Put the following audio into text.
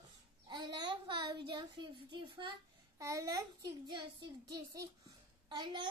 11 5 za 55, 11 6 za 66, 11.